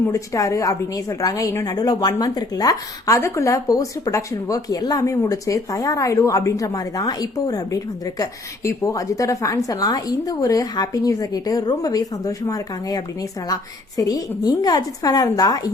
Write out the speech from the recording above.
முடிச்சிட்டாரு அப்படின்னே சொல்றாங்க. இன்னும் நடுவில் 1 மந்த் இருக்குல்ல, அதுக்குள்ள post production work எல்லாமே முடிச்சு தயாராயிடும் அப்படின்ற மாதிரி தான் இப்போ ஒரு அப்டேட் வந்திருக்கு. இப்போ அஜித்தோட ஃபேன்ஸ் எல்லாம் இந்த ஒரு ஹாப்பி நியூஸை கேட்டு ரொம்பவே சந்தோஷமா இருக்காங்க அப்படின்னே சொல்லலாம். சரி, நீங்க அஜித் ஃபேனா இருந்தா